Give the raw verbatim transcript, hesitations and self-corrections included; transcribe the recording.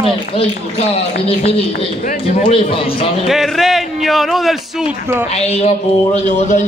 Io qua te ne fedele, ti volevo fare. Del regno, non del sud. Eh, va buono, io.